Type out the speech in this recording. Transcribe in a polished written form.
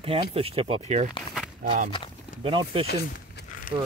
Panfish tip up here. Been out fishing for